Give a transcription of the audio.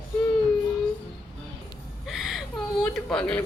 మూతి పగిలి.